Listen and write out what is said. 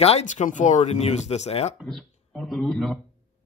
Guides come forward and use this app.